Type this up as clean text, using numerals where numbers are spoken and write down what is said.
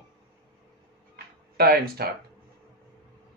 Time start.